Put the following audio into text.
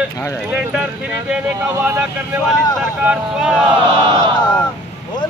Cylinder free देने का वादा करने वाली सरकार स्वाहा।